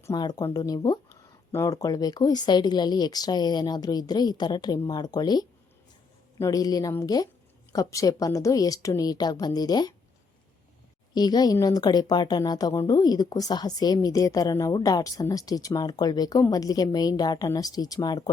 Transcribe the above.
ಮಾಡಿಕೊಂಡು ನೀವು ನೋಡ್ಕೊಳ್ಬೇಕು. ಈ ಸೈಡ್ಗಳಲ್ಲಿ ಎಕ್ಸ್ಟ್ರಾ ಏನಾದರೂ ಇದ್ದರೆ ಈ ಥರ ಟ್ರಿಮ್ ಮಾಡ್ಕೊಳ್ಳಿ. ನೋಡಿ, ಇಲ್ಲಿ ನಮಗೆ ಕಪ್ ಶೇಪ್ ಅನ್ನೋದು ಎಷ್ಟು ನೀಟಾಗಿ ಬಂದಿದೆ. ಈಗ ಇನ್ನೊಂದು ಕಡೆ ಪಾರ್ಟನ್ನು ತಗೊಂಡು ಇದಕ್ಕೂ ಸಹ ಸೇಮ್ ಇದೇ ಥರ ನಾವು ಡಾಟ್ಸನ್ನು ಸ್ಟಿಚ್ ಮಾಡ್ಕೊಳ್ಬೇಕು. ಮೊದಲಿಗೆ ಮೈನ್ ಡಾಟನ್ನು ಸ್ಟಿಚ್ ಮಾಡ್ಕೊಳ್ಳಿ.